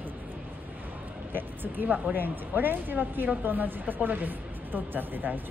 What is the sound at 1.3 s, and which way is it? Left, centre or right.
A woman's voice, right.